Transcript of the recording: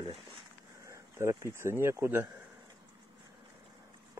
Торопиться некуда.